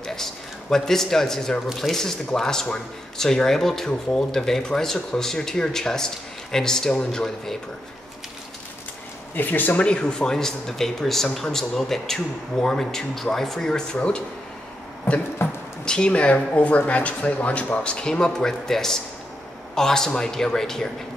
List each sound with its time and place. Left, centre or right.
0.0 s a man's voice: centre
9.3 s speech: left
9.8 s speech: centre
15.4 s a sound: centre
16.1 s speech: left; by 20.9 s centre